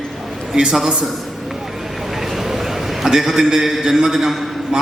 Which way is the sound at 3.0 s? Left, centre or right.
Centre.